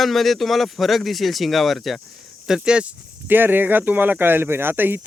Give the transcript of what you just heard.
मध्ये तुम्हाला फरक दिसेल शिंगावरच्या, तर त्या त्या रेघा तुम्हाला कळायला पाहिजे. आता ही.